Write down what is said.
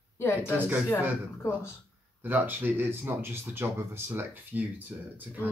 Yeah, it does go further than of course. That actually it's not just the job of a select few to kind